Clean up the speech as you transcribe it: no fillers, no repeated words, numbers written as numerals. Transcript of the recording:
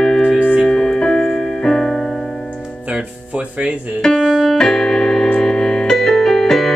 To a C chord. Third, fourth phrase is.